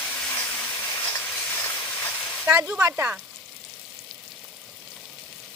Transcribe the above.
কাজু বাটা।